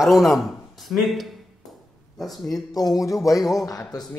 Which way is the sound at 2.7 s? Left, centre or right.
Left.